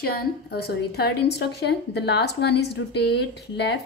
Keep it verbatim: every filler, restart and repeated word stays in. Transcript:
Uh, sorry, third instruction. The last one is rotate left.